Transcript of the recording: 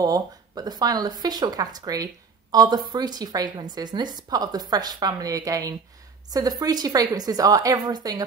But the final official category are the fruity fragrances, and this is part of the fresh family again. So the fruity fragrances are everything.